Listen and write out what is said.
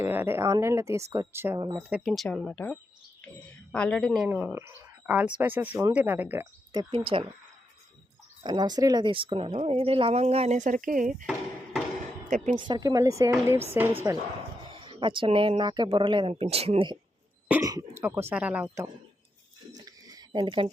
అదే ఆన్లైన్లో తీసుకొచ్చామన్నమాట, తెప్పించామన్నమాట. ఆల్రెడీ నేను ఆల్ స్పైసెస్ ఉంది నా దగ్గర, తెప్పించాను, నర్సరీలో తీసుకున్నాను. ఇది లవంగా అనేసరికి తెప్పించేసరికి మళ్ళీ same leaves same smell. అచ్చా, నేను నాకే బుర్ర లేదనిపించింది. ఒక్కోసారి అలా అవుతాం, ఎందుకంటే.